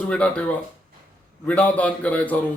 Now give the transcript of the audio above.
विडा ठेवा, विडा दान करायचा रोज.